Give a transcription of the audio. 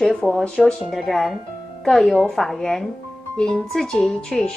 学佛修行的人各有法缘，应自己去。